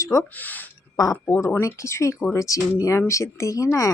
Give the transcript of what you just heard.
পাঁপড় অনেক কিছুই করেছি। নিরামিষের দিকে না।